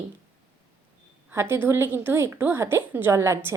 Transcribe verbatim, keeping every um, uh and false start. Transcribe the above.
হাতে ধরলে কিন্তু একটু হাতে জল লাগছে।